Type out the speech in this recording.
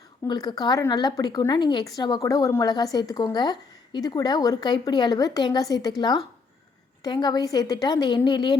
உங்களுக்கு காரம் நல்லா பிடிக்கும்னா நீங்கள் எக்ஸ்ட்ராவாக கூட ஒரு மிளகா சேர்த்துக்கோங்க. இது கூட ஒரு கைப்பிடி அளவு தேங்காய் சேர்த்துக்கலாம். தேங்காவையும் சேர்த்துட்டு அந்த எண்ணெயிலேயே.